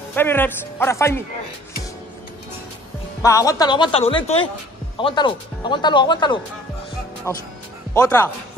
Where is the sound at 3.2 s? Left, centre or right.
Centre.